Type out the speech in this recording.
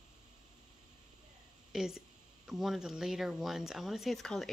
Is one of the later ones. I want to say it's called